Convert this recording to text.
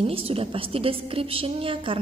Ini sudah pasti description-nya.